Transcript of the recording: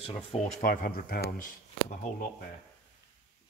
Sort of £400 to £500 for the whole lot there.